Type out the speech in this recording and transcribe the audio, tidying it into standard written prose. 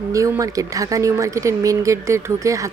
New market, Dhaka new মার্কেটের main gate দিয়ে ঢুকে।